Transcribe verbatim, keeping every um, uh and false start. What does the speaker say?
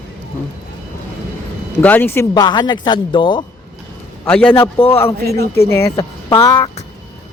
Galing simbahan, nagsando. Ayan na po ang feeling Kinesa. Pak!